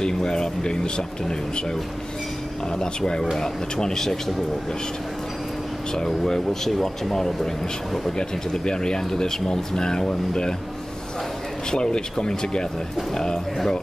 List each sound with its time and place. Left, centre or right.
0.0 s speech: left
3.3 s speech: centre
5.9 s speech: centre
8.2 s speech: left
11.7 s speech: left